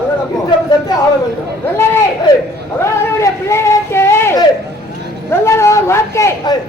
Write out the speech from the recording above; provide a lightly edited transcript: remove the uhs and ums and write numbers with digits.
இந்திரபிரஸ்தத்தை ஆள வேண்டும். வெள்ளரை அவர்களுடைய பிள்ளைகளுக்கு வெள்ளலோர் வாழ்க்கை.